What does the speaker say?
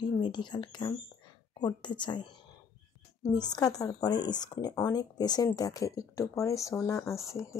Medical camp করতে চায়। মিশকা তারপরে স্কুলে অনেক পেশেন্ট দেখে। একটু পরে সোনা আসে।